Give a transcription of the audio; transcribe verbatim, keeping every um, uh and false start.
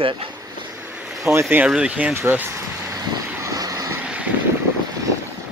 That only thing I really can trust.